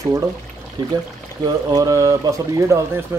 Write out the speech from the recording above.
छोड़ रहा हूँ, ठीक है। और बस अभी ये डालते हैं इसमें।